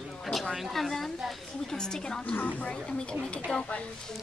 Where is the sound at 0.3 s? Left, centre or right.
Centre.